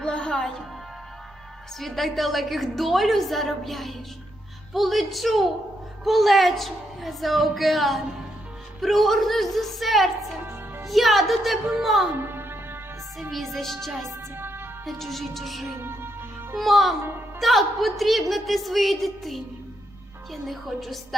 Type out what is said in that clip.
Благаю, у світах далеких долю заробляєш. Полечу, полечу я за океан, пригорнусь до серця, я до тебе, мамо, і собі за щастя на чужій чужині. Мамо, так потрібна ти своїй дитині. Я не хочу стати.